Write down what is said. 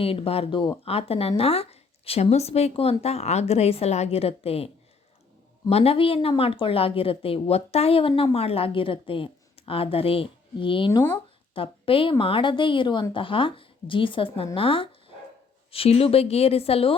ನೀಡಬಾರ್ದು, ಆತನನ್ನು ಕ್ಷಮಿಸಬೇಕು ಅಂತ ಆಗ್ರಹಿಸಲಾಗಿರುತ್ತೆ, ಮನವಿಯನ್ನು ಮಾಡಿಕೊಳ್ಳಾಗಿರುತ್ತೆ, ಒತ್ತಾಯವನ್ನು ಮಾಡಲಾಗಿರುತ್ತೆ. ಆದರೆ ಏನೂ ತಪ್ಪೇ ಮಾಡದೇ ಇರುವಂತಹ ಜೀಸಸ್ನನ್ನು ಶಿಲುಬೆಗೇರಿಸಲು.